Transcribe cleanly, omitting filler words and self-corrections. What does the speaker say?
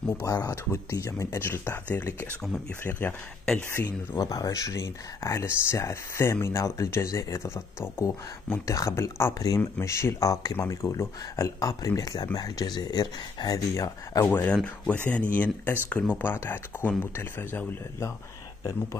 مباراة ودية من أجل التحضير لكأس أمم إفريقيا 2024 على الساعة 8، الجزائر ضد الطوغو، منتخب ال A prime، ماشي ال A كما يقولوا، ال A prime اللي تلعب مع الجزائر. هذه أولا، وثانيا est-ce que المباراة حتكون متلفزة ولا لا؟ المباراة.